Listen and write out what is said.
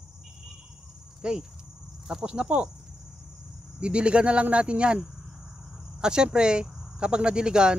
Okay, tapos na po. Didiligan na lang natin yan. At syempre, kapag nadiligan,